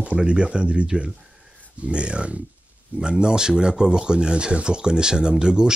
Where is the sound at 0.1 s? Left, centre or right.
Right.